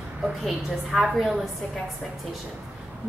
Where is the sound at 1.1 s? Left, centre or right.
Centre.